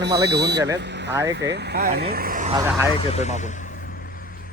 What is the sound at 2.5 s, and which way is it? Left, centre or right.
Speech, centre.